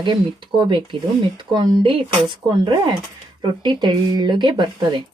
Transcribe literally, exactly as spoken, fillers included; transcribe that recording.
ಹಾಗೆ ಮಿತ್ಕೋಬೇಕಿದು. ಮಿತ್ಕೊಂಡು ಕಲಿಸ್ಕೊಂಡ್ರೆ ರೊಟ್ಟಿ ತೆಳ್ಳಗೆ ಬರ್ತದೆ.